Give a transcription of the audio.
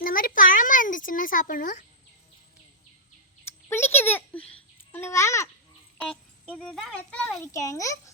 இந்த மாதிரி பழமாக இருந்துச்சுன்னா சாப்பிடணும். புளிக்குது, ஒன்று வேணாம். இதுதான் வெத்தலை வலிக்கிழங்கு.